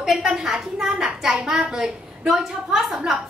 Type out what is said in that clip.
เป็นปัญหาที่น่าหนักใจมากเลย โดยเฉพาะสำหรับ